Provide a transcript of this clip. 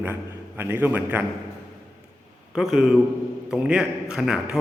นะ อันนี้ก็เหมือนกัน ก็คือตรงเนี้ยขนาดเท่า